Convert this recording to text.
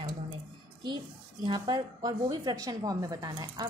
है उन्होंने कि यहाँ पर, और वो भी फ्रैक्शन फॉर्म में बताना है। अब।